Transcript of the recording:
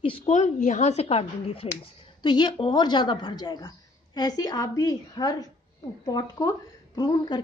इसको यहाँ से काट दूंगी फ्रेंड्स, तो ये और ज़्यादा भर जाएगा। ऐसे आप भी हर पॉट को प्रून कर।